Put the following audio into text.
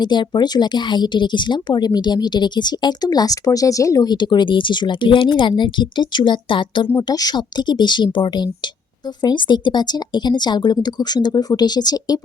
দেওয়ার পরে চুলাকে হাই হিটে রেখেছিলাম, পরে মিডিয়াম হিটে রেখেছি, একদম লাস্ট পর্যায়ে যে লো হিটে করে দিয়েছি চুলাকে। বিরিয়ানি রান্নার ক্ষেত্রে চুলার তারতম্যটা সব থেকে বেশি ইম্পর্টেন্ট। তো ফ্রেন্ডস দেখতে পাচ্ছেন এখানে চালগুলো কিন্তু খুব সুন্দর করে ফুটে এসেছে। এই